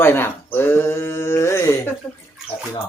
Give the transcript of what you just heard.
อยน้ำเอ้ยครับพี่น้อง